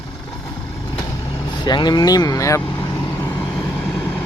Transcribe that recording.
เสียงนิ่มๆนะครับ